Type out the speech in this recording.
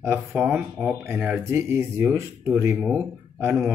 A form of energy is used to remove unwanted.